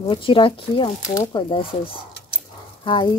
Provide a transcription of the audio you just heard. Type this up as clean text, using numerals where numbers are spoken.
Vou tirar aqui, ó, um pouco dessas raízes.